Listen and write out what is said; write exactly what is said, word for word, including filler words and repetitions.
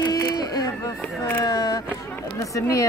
В, на самия.